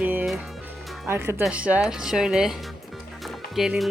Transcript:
Arkadaşlar şöyle gelin.